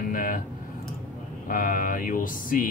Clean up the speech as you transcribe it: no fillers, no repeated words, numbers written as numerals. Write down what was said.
you will see.